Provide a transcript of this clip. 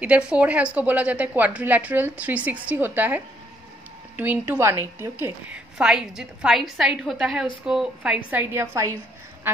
इधर 4 है उसको बोला जाता है क्वाड्रिलेटरल, 360 होता है 2 into 180। Okay, 5 side होता है उसको 5 साइड या 5